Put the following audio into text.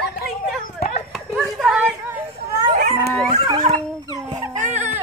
Mas Gibran.